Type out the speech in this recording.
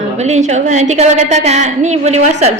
Boleh, insyaAllah. Nanti kalau katakan ni boleh WhatsApp.